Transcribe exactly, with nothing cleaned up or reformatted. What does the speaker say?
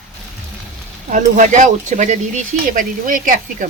আলু ভাজা, উচ্ছে ভাজা দিয়ে দিয়েছি। এবার দিয়ে দেবো এই ক্যাপসিকাম।